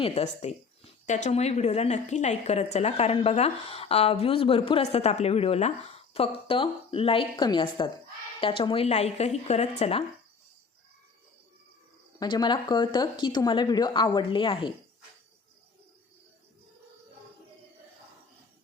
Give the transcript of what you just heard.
येत असते. त्याच्यामुळे व्हिडिओला नक्की लाईक करत चला, कारण बघा व्ह्यूज भरपूर असतात आपल्या व्हिडिओला, फक्त लाईक कमी असतात. त्याच्यामुळे लाईकही करत चला, म्हणजे मला कळतं की तुम्हाला व्हिडिओ आवडले आहे.